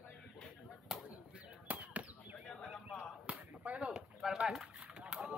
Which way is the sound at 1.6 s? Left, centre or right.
Right.